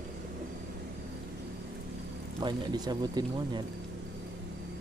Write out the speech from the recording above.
Banyak dicabutin monyet.